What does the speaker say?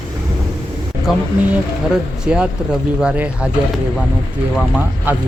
કંપનીએ ફરજિયાત રવિવારે હાજર રહેવાનું કહેવામાં આવ્યું.